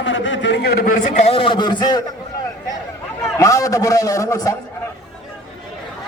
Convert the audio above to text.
தெருக்கி விட்டு போயிருச்சு, கயிறோட போயிருச்சு. மாவட்ட பொருளாளர்.